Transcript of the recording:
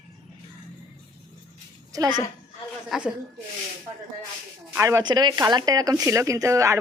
চলে আসো আসো। আর বছরেও এই কালারটা এরকম ছিল, কিন্তু আর।